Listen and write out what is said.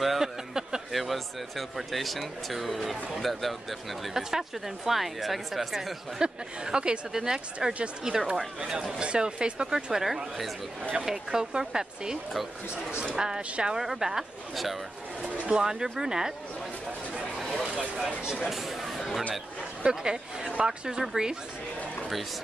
Well, and it was teleportation to that. That would definitely be. That's faster than flying, so I guess that's good. Okay, so the next are just either or. So Facebook or Twitter? Facebook. Okay, Coke or Pepsi? Coke. Shower or bath? Shower. Blonde or brunette? Brunette. Okay. Boxers or briefs? Briefs.